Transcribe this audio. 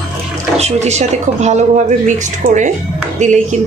সুজির সাথে খুব ভালোভাবে মিক্সড করে দিলেই কিন্তু।